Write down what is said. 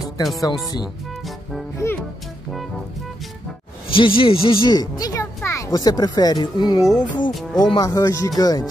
Atenção, sim. Gigi, Gigi. Diga, pai. Você prefere um ovo ou uma rã gigante?